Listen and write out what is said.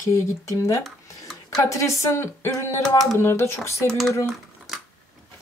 Gittiğimde. Catrice'in ürünleri var. Bunları da çok seviyorum.